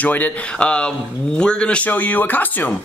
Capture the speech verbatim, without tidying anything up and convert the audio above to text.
Enjoyed it. Uh, we're gonna show you a costume.